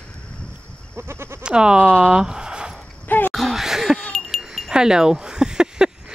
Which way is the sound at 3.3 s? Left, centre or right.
Centre.